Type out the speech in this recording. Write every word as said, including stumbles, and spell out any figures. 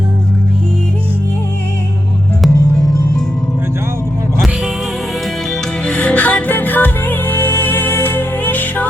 ফিরিয়ে যাও তোমার ভাই। হাত ধরে।